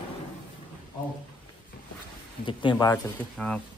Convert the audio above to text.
आओ। देखते हैं बाहर चल के। हाँ।